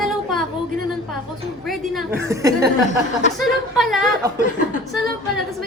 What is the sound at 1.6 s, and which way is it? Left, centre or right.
A woman's voice, centre.